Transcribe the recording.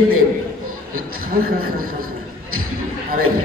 Ja, ja, ja, ja, ja. A ver.